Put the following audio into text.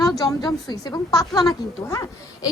জমজম Swiss এবং পাতলা না কিন্তু, হ্যাঁ।